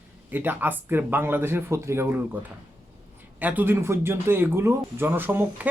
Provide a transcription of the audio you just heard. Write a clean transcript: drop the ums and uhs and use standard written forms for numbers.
এটা আজকের বাংলাদেশের পত্রিকাগুলোর কথা। এতদিন পর্যন্ত এগুলো জনসমক্ষে।